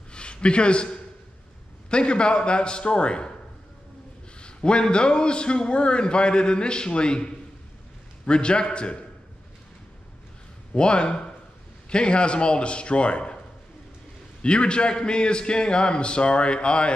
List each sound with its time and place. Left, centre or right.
0.1 s a sound: left
1.9 s a man's voice: left
4.4 s a man's voice: left
10.7 s a man's voice: left
14.4 s a man's voice: left